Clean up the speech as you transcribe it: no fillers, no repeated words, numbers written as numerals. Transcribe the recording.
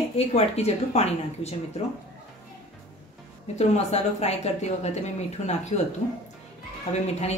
એક વાટકી જેટલું પાણી નાખ્યું છે મિત્રો. મસાલો ફ્રાય કરતી વખતે મેં મીઠું નાખ્યું હતું. હવે મીઠાની